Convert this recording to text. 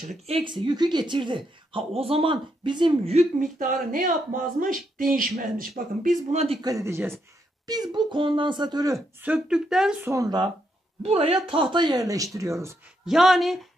Eksi yükü getirdi. Ha o zaman bizim yük miktarı ne yapmazmış? Değişmezmiş. Bakın biz buna dikkat edeceğiz. Biz bu kondansatörü söktükten sonra buraya tahta yerleştiriyoruz. Yani